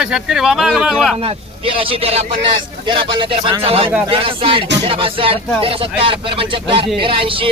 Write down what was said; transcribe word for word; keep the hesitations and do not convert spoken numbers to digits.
शेतकरी वा माग मागवा. तेराशे तेरा पन्नास, तेरा पन्नास, तेरा पंचावन्न, तेरा साठ, तेरा पासष्ट, तेरा सत्तर, तेरा पंच्याहत्तर, तेरा ऐंशी.